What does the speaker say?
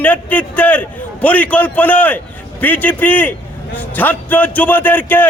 নেতৃত্বের পরিকল্পনায় বিজেপি ছাত্র যুবদেরকে।